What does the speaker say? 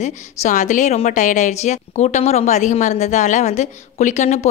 So அதுலேயே ரொம்ப டயர்டாயிடுச்சு. கூட்டமும் ரொம்ப அதிகமாக இருந்ததால் வந்து குளிக்கன்னு.